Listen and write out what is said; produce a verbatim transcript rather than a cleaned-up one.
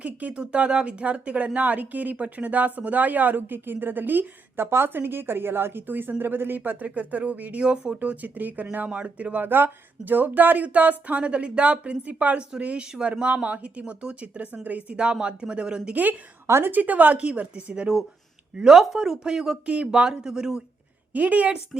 ಕ್ಕೆ ತುತ್ತಾದ ವಿದ್ಯಾರ್ಥಿಗಳನ್ನ ಅರಿಕೇರಿ ಪಟ್ಟಣದ ಸಮುದಾಯ ಆರೋಗ್ಯ ಕೇಂದ್ರದಲ್ಲಿ ತಪಾಸಣೆಗೆ ಕರೆಯಲಾಗಿತ್ತು. ಈ ಸಂದರ್ಭದಲ್ಲಿ ಪತ್ರಕರ್ತರು ವಿಡಿಯೋ, ಫೋಟೋ ಚಿತ್ರೀಕರಣ ಮಾಡುತ್ತಿರುವಾಗ ಜವಾಬ್ದಾರಿಯುತ ಸ್ಥಾನದಲ್ಲಿದ್ದ ಪ್ರಿನ್ಸಿಪಾಲ್ ಸುರೇಶ್ ವರ್ಮಾ ಮಾಹಿತಿ ಮತ್ತು ಚಿತ್ರ ಸಂಗ್ರಹಿಸಿದ ಮಾಧ್ಯಮದವರೊಂದಿಗೆ ಅನುಚಿತವಾಗಿ ವರ್ತಿಸಿದರು. ಲೋಫರ್, ಉಪಯೋಗಕ್ಕೆ ಬಾರದವರು, ಇಡಿಯಟ್ಸ್.